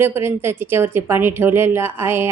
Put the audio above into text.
पर्यंत तिच्यावरती पाणी ठेवलेलं आहे.